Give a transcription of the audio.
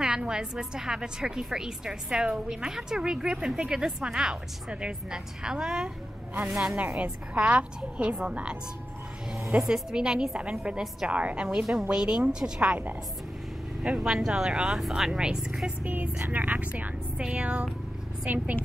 Plan was to have a turkey for Easter, so we might have to regroup and figure this one out. So there's Nutella, and then there is Kraft hazelnut. This is $3.97 for this jar, and we've been waiting to try this. I have $1 off on Rice Krispies, and they're actually on sale. Same thing.